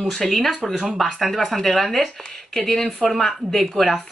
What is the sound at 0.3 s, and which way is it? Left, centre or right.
Speech, centre.